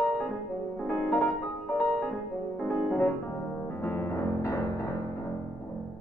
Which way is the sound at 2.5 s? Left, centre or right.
Centre.